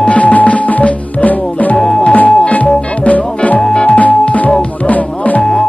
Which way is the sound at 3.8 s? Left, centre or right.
Left.